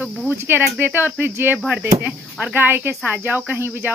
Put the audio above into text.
तो भूज के रख देते हैं और फिर जेब भर देते हैं। और गाय के साथ जाओ कहीं भी जाओ।